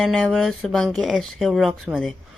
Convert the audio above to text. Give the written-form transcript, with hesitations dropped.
Shubhangi SK ब्लॉग्समध्ये.